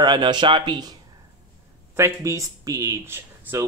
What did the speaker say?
Shopee, TechBeast PH. So